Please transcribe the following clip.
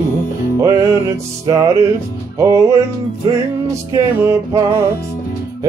When it started, or when things came apart.